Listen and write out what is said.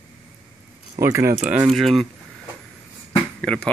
Looking at the engine, got a